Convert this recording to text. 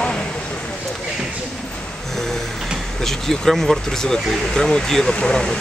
Значить, окремо варто розділити. Окремо діяла програма.